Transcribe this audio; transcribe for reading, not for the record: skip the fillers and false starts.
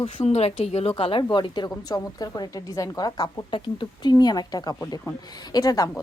খুব সুন্দর একটা ইয়েলো কালার, বডিতে এরকম চমৎকার করে একটা ডিজাইন করা। কাপড়টা কিন্তু প্রিমিয়াম একটা কাপড় দেখুন। এটার দাম কত?